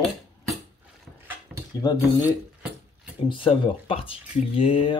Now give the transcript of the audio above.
Qui va donner une saveur particulière.